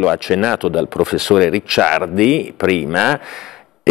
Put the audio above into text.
Accennato dal professore Ricciardi prima.